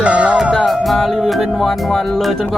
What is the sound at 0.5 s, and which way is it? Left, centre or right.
Music, centre.